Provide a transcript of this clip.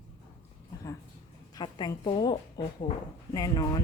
นะคะ ขัดแต่งโป๊ะโอ้โห แน่นอน